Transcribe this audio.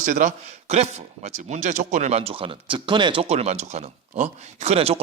얘들아? 그래프 맞지? 문제 조건을 만족하는, 즉 근의 조건을 만족하는, 근의 조건.